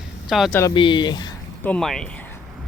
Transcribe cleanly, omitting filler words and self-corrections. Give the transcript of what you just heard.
เจ้าจาระบีตัวใหม่